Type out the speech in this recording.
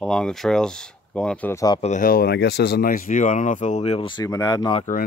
along the trails going up to the top of the hill. And I guess there's a nice view. I don't know if we'll be able to see Monadnock or